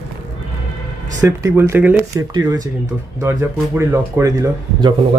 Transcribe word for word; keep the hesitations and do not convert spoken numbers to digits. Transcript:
Safety বলতে গেলে safety রয়েছে, কিন্তু দরজা পুরোপুরি লক করে দিল যখন ওখান।